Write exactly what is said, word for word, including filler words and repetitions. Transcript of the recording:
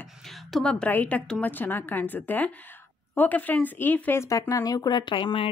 ತುಂಬ ಬ್ರೈಟಾಗಿ ತುಂಬ ಚೆನ್ನಾಗಿ ಕಾಣಿಸುತ್ತೆ. ಓಕೆ ಫ್ರೆಂಡ್ಸ್, ಈ ಫೇಸ್ ಪ್ಯಾಕ್ನ ನೀವು ಕೂಡ ಟ್ರೈ ಮಾಡಿ.